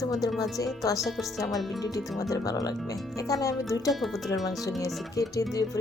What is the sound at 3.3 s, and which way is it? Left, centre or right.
Speech, left.